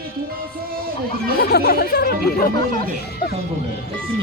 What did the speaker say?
돌아서 성공을 했습니다.